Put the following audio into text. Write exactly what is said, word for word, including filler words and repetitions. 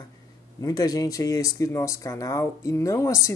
Muita gente aí é inscrito no nosso canal e não assinou.